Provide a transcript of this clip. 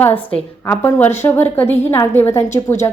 असते. आपण वर्षभर कधीही नागदेवतांची पूजा.